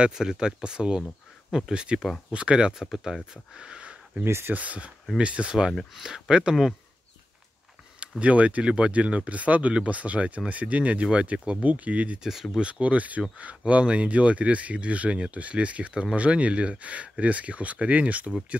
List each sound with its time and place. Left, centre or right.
0.0 s speech: centre
4.2 s speech: right
4.5 s speech: right
8.2 s speech: right
12.2 s speech: centre
12.5 s speech: right